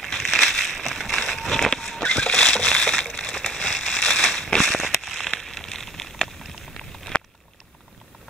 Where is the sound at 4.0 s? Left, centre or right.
Centre.